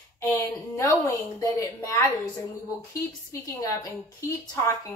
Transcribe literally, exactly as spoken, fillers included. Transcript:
And knowing that it matters, and we will keep speaking up and keep talking.